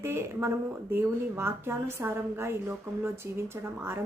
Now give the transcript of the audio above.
అయితే మనము దేవుని వాక్యానుసారంగా ఈ లోకంలో జీవించడం.